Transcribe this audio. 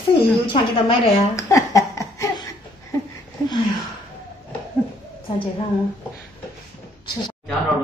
谁有钱给他买的呀？哎呀，咱街上吃。